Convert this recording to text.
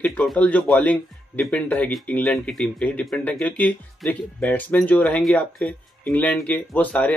कि टोटल जो bowling depend रहेगी इंग्लैंड की टीम पे ही डिपेंड है, क्योंकि देखिए बैट्समैन जो रहेंगे आपके इंग्लैंड के वो सारे।